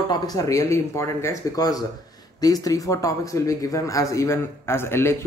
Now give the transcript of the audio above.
Topics are really important, guys, because these 3-4 topics will be given as even as LAQ.